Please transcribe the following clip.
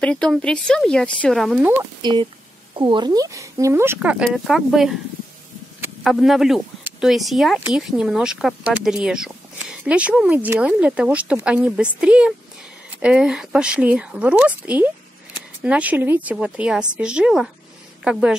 При том, при всем, я все равно корни немножко как бы обновлю. То есть я их немножко подрежу. Для чего мы делаем? Для того, чтобы они быстрее пошли в рост и начали, видите, вот я освежила, как бы.